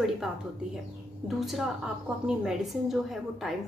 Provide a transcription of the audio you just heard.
बड़ी बात होती है। दूसरा, आपको अपनी मेडिसिन जो है वो टाइम